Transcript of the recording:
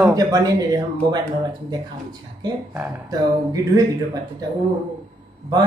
हम जे बनेने रहियै, हम मोबाइलमे हमरा देखाबै छी अहाँके, तऽ गिड्ढुए गिड्ढू पड़तै तऽ ओ।